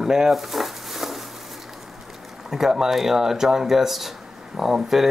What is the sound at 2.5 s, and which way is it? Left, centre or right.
Speech, centre.